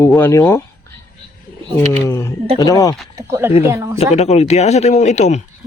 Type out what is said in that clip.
Kuha niyo. Ano mo? Dako lagi tiyan ang usa. Dako dako lagi tiyan. Asa imong itom?